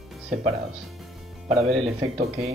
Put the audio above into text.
Separados, para ver el efecto que